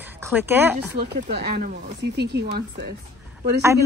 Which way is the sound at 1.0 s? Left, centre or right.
Right.